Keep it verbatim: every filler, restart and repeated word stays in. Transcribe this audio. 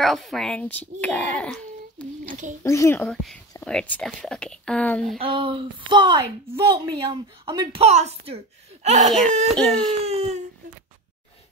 Girlfriend, Chica. Yeah. Okay. Some weird stuff. Okay. Um. Oh, fine. Vote me. I'm I'm imposter. Yeah. Yeah.